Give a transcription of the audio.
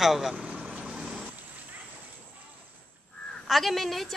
होगा। आगे मैं नहीं।